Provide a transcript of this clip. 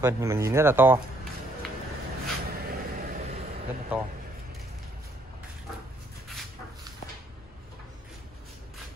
Phân nhưng mà nhìn rất là to. Rất là to.